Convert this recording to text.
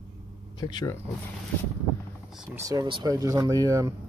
Picture of some service pages on the